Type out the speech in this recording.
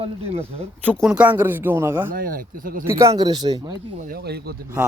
Quality ना sir. चुकून काँग्रेस घेऊ नका. नाही नाही, तसं कसं? ती काँग्रेस आहे. माहिती आहे मला, हे बघा, हे कोथिंबीर. हा.